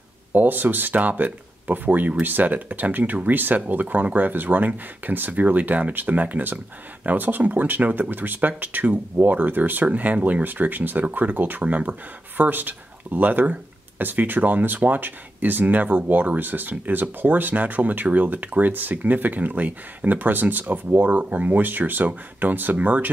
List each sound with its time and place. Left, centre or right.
0.3 s speech: right